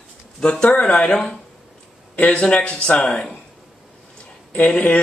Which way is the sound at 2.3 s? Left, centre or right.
Centre.